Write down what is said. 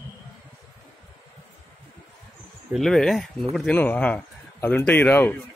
వెళ్ళువే, నువ్వు కూడా తిను. అది ఉంటే ఈ రావు.